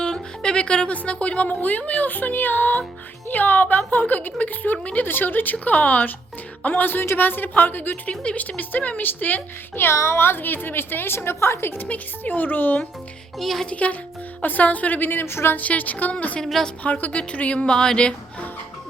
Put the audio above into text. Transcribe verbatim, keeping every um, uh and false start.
Bebek arabasına koydum ama uyumuyorsun ya. Ya ben parka gitmek istiyorum. Beni dışarı çıkar. Ama az önce ben seni parka götüreyim demiştim, istememiştin. Ya vazgeçtim işte. Şimdi parka gitmek istiyorum. İyi hadi gel. Asansöre binelim, şuradan dışarı çıkalım da seni biraz parka götüreyim bari.